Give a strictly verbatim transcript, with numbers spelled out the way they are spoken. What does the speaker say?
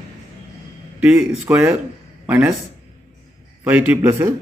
T square minus five t plus.